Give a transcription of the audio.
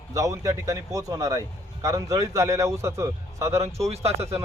जाऊन त्या ठिकाणी पोच होणार आहे. कारण जळीत झालेल्या ऊसाचं साधारण 24 तासाच्या.